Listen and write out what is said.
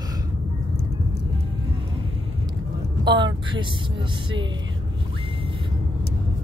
On Christmas Eve.